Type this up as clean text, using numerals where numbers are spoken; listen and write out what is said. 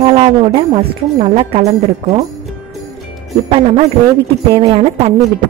மசாலாவோட மஷ்ரூம் நல்லா கலந்துருக்கும். இப்போ நம்ம கிரேவிக்கு தேவையான தண்ணி விட்டு.